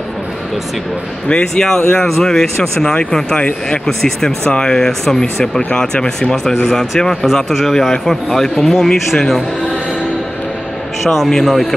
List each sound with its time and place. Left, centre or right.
1.5 s a man's voice: centre
3.3 s speech: left
3.8 s a man's voice: centre
11.1 s speech: centre